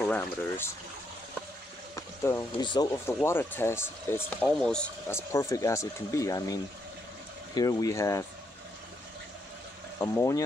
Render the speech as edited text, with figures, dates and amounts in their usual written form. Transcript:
Parameters. The result of the water test is almost as perfect as it can be. I mean, here we have ammonia.